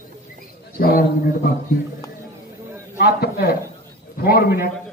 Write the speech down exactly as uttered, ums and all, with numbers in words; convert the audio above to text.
चार मिनट बाकी, मात्र फोर मिनट।